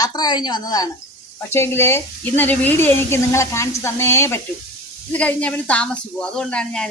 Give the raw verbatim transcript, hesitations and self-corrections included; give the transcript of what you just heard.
യാത്ര കഴിഞ്ഞ് വന്നതാണ്. പക്ഷേങ്കിൽ ഇന്നൊരു വീഡിയോ എനിക്ക് നിങ്ങളെ കാണിച്ചു തന്നേ പറ്റൂ. ഇത് കഴിഞ്ഞാൽ പിന്നെ താമസിച്ചു പോകും. അതുകൊണ്ടാണ് ഞാൻ.